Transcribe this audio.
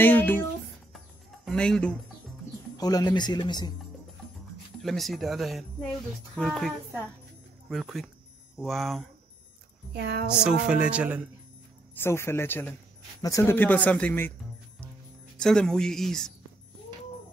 Nail do. Nail do. Hold on, let me see, let me see. Let me see the other hand. Real quick. Real quick. Wow. Yeah. So flagellant. So flagellant. Now tell the people something, mate. Tell them who you is.